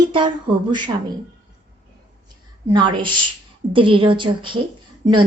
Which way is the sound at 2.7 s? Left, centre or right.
Centre.